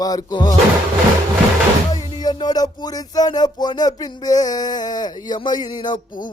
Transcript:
இருக்கும். இனி என்னோட புருஷன போன பின்பே எம இனி நான் பூ.